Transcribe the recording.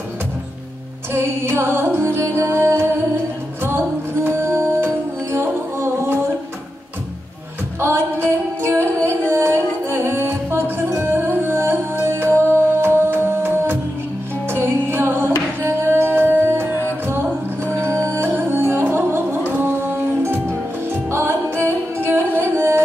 Teyyareler kalkıyor, annem göğe bakıyor. Teyyareler kalkıyor, annem göğe.